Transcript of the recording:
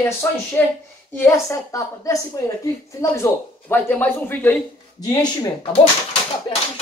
É só encher e essa etapa desse banheiro aqui finalizou. Vai ter mais um vídeo aí de enchimento, tá bom? Tá perto.